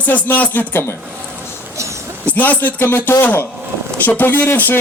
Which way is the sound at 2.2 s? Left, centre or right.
Left.